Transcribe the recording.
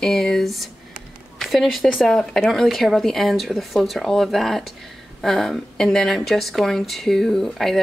Is finish this up. I don't really care about the ends or the floats or all of that. And then I'm just going to